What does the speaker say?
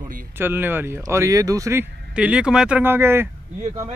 चलने वाली है। और ये दूसरी तेलिए कमैत रंगा गए। ये कम है।